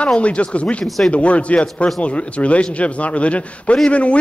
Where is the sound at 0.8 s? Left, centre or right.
Centre.